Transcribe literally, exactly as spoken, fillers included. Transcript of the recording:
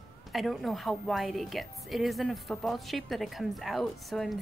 I don't know how wide it gets. It is in a football shape that it comes out, so I'm